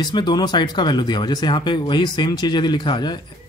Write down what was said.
इसमें दोनों साइड्स का वैल्यू दिया हुआ है। जैसे यहाँ पे वही सेम चीज यदि लिखा आ जाए।